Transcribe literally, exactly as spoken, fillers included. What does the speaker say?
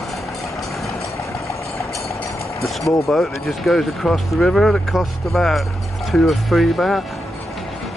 The small boat that just goes across the river that costs about two or three baht.